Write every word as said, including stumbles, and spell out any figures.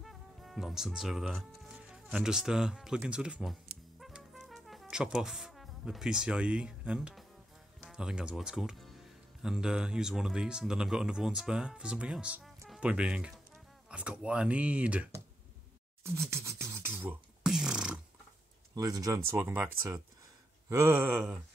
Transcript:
nonsense over there and just uh, plug into a different one. Chop off the P C I E end, I think that's what it's called, and uh, use one of these, and then I've got another one spare for something else. Point being, I've got what I need. Ladies and gents, welcome back to... Uh,